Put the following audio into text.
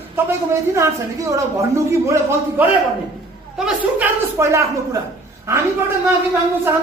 तपाईँकोमा यति नै आँट छैन कि एउटा भन्नु कि मैले गल्ती गरेँ भन्ने। तपाईँ स्वीकार्नुहोस् पहिला आफ्नो कुरा। हामीबाट माफी माग्नु चाहनु।